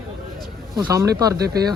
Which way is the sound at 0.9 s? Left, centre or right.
Centre.